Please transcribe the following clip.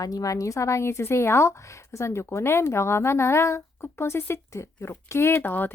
많이 많이 사랑해주세요. 우선 요거는 명함 하나랑 쿠폰 3세트 이렇게 넣어.